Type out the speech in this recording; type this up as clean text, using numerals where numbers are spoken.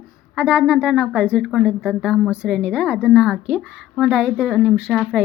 ಅದಾದ ನಂತರ ನಾವು ಕಲಸಿಟ್ಕೊಂಡಿದ್ದಂತಹ ಮೊಸರೇನಿದೆ ಅದನ್ನು ಹಾಕಿ ಒಂದು 5 ನಿಮಿಷ ಫ್ರೈ.